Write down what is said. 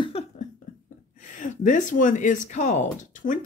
This one is called